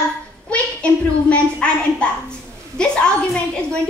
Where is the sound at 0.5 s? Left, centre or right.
Centre.